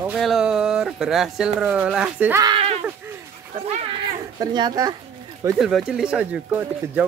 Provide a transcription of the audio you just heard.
Oke lur, berhasil lur. Hasil. Ternyata bocil-bocil iso juga digejong.